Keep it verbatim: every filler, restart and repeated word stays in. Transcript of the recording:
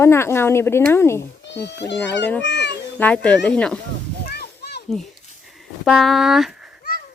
น่ะเงานี่บ่ได้เน่านี่นี่บ่ได้เน่าเลยเนาะ ลายเติบเลยพี่น้อง นี่ ปลา